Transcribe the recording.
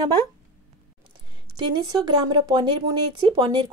ନେବା। 300 ଗ୍ରାମର ପନିର ମୁଁ ନେଇଛି। ପନିର।